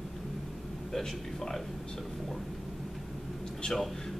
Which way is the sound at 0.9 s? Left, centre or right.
Centre.